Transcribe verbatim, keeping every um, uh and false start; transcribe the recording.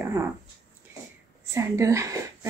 हाँ, सैंडल।